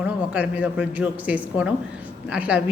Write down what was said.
ఒకళ్ళ మీద ఒకళ్ళు జోక్స్ వేసుకోవడం అట్లా.